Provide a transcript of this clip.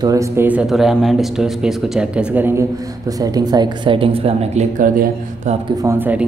Storage space है। तो RAM and storage space को चेक कैसे करेंगे, तो सेटिंग्स पे हमने क्लिक कर दिया तो आपकी फ़ोन सेटिंग।